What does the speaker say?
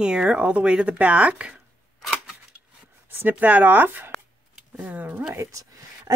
Here, all the way to the back. Snip that off. All right.